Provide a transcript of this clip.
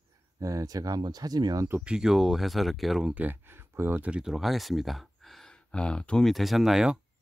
제가 한번 찾으면 또 비교해서 이렇게 여러분께 보여드리도록 하겠습니다. 도움이 되셨나요?